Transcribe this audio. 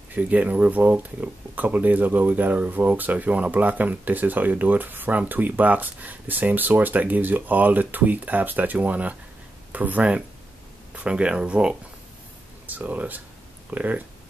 If you're getting revoked, a couple of days ago we got a revoked. So if you want to block them, this is how you do it from Tweakbox, the same source that gives you all the tweaked apps that you want to prevent from getting revoked. So let's clear it.